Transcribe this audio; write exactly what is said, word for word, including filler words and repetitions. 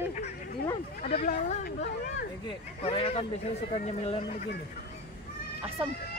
Dilan, ada belalang, belalang. Ini Korea kan biasanya suka nyemilan begini. Asam.